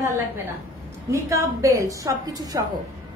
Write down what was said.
ভালো লাগবে না। নিকাব, বেল্ট সবকিছু সহ।